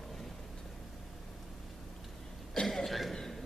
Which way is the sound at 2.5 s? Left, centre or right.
Centre.